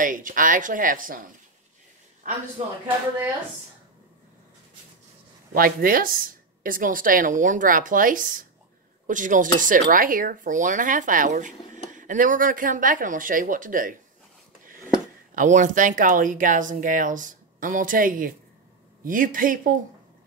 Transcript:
I actually have some. I'm just going to cover this like this. It's going to stay in a warm, dry place, which is going to just sit right here for 1.5 hours. And then we're going to come back and I'm going to show you what to do. I want to thank all of you guys and gals. I'm going to tell you, you people